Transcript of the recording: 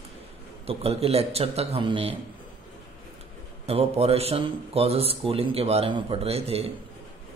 तो कल के लेक्चर तक हमने evaporation causes cooling के बारे में पढ़ रहे थे।